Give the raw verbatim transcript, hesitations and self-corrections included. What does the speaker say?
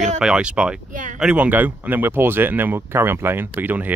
We're gonna play I Spy. Yeah. Only one go, and then we'll pause it, and then we'll carry on playing, but you don't hear.